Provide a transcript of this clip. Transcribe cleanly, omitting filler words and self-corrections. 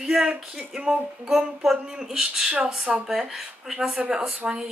Wielki i mogą pod nim iść trzy osoby. Można sobie osłonić.